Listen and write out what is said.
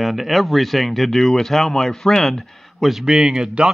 And everything to do with how my friend was being a